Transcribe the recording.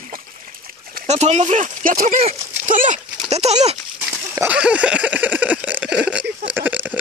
Ja, ta den da, Frøya! Ja, ta den! Ta den da! Ja, ta den da! Ja.